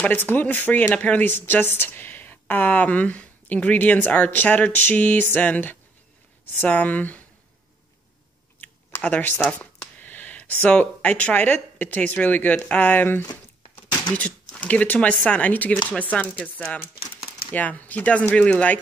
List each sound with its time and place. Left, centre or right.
0.2 s a woman's voice: left
1.2 s a woman's voice: left
9.0 s a sound: left
10.7 s a woman's voice: left
14.1 s speech: left